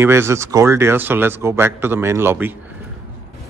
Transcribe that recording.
Anyways, it's cold here, so let's go back to the main lobby.